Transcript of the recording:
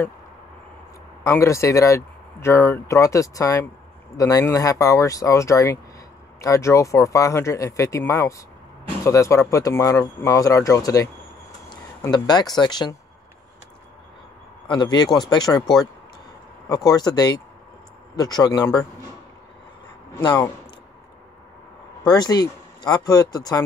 I'm going to say that throughout this time, the 9.5 hours I was driving, I drove for 550 miles. So that's what I put the amount of miles that I drove today. On the back section, on the vehicle inspection report, of course the date, the truck number. Now, personally, I put the time.